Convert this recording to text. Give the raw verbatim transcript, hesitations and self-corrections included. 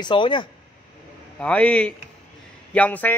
Số nhá. Đấy, dòng xe.